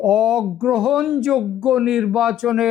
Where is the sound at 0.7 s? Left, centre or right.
Centre.